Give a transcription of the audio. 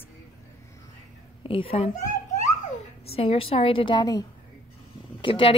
Ethan, say you're sorry to Daddy. Give Daddy.